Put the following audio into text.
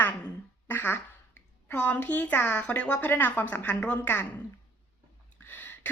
กันนะคะ พร้อมที่จะเขาเรียกว่าพัฒนาความสัมพันธ์ร่วมกัน